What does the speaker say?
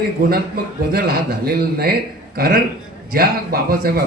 गुणात्मक बदल हा झालेला नाही, कारण ज्या बाबासाहेब.